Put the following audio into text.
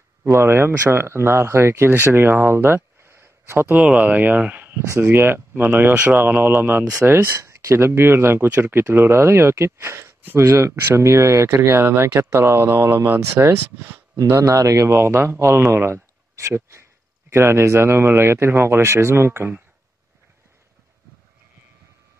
Ular ham o'sha narxiga kelishilgan holda sotilaveradi. Agar sizga mana yoshrog'ini olaman desangiz, kelib bu yerdan ko'chirib ketilaveradi yoki o'zi o'sha mevaga kirganidan kattarog'idan olaman desangiz, undan narigi bog'dan olinaveradi. O'sha ekraningizda nomerlarga telefon qilishingiz mumkin.